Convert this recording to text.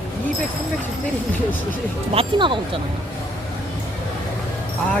200, 300씩 때리는 게. 저 마티 나가고 있잖아요. 아.